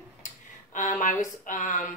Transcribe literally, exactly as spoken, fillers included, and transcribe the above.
Um, I was um,